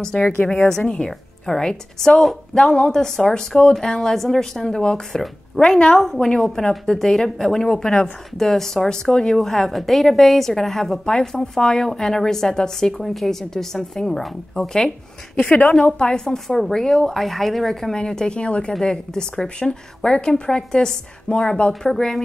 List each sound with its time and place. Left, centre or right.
0.7 s a woman's voice: centre
5.6 s a woman's voice: centre
6.1 s a woman's voice: centre
14.6 s a woman's voice: left
16.4 s a woman's voice: centre
17.9 s a woman's voice: centre
18.4 s a woman's voice: left
18.7 s a woman's voice: centre
21.8 s a woman's voice: centre